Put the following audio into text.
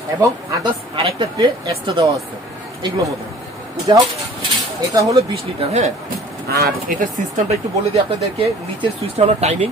এবং আদার্স আরেকটা tray extra দেওয়া আছে এগুলোর মধ্যে। যাই হোক, এটা হলো 20 লিটার। হ্যাঁ, আর এটার সিস্টেমটা একটু বলে দিই আপনাদেরকে। নিচের সুইচটা হলো টাইমিং।